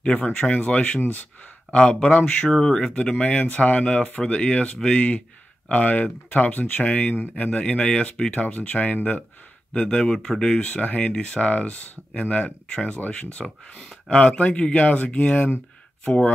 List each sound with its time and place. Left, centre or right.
0.0 s speech: left
7.6 s speech: centre
10.1 s speech: centre
10.5 s speech: left
13.7 s speech: centre
14.2 s speech: left